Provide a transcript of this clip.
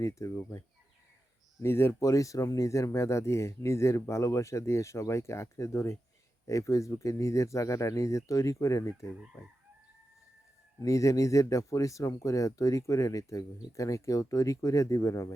নিতে হবে ভাই। নিজের পরিশ্রম, নিজের মেধা দিয়ে, নিজের ভালোবাসা দিয়ে সবাইকে আঁকড়ে ধরে এই ফেসবুকে নিজের জায়গাটা নিজে তৈরি করে নিতে হবে ভাই। নিজে নিজেরটা পরিশ্রম করে তৈরি করে নিতে হবে, এখানে কেউ তৈরি করে দিবে না ভাই।